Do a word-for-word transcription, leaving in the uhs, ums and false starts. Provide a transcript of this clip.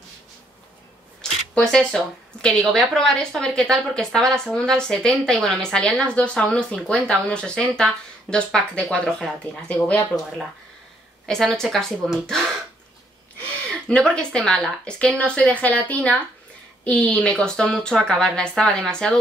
Pues eso, que digo, voy a probar esto a ver qué tal, porque estaba la segunda al setenta y bueno, me salían las dos a uno cincuenta, a uno sesenta, dos packs de cuatro gelatinas. Digo, voy a probarla. Esa noche casi vomito. No porque esté mala, es que no soy de gelatina y me costó mucho acabarla, estaba demasiado